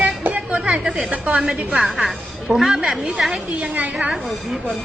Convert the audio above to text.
เรียกตัวแทนเกษตรกรมาดีกว่าค่ะข้าวแบบนี้จะให้ตียังไงคะ